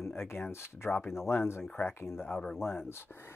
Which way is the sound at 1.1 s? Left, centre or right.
Left.